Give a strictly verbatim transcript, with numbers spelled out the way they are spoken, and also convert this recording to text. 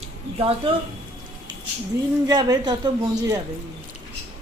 যত দিন যাবে তত মজে যাবে।